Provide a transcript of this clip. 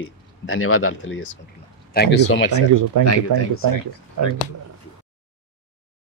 ధన్యవాదాలు తెలియజేసుకుంటున్నాను. Thank you so much. Thank you sir. Thank you, thank you, thank you.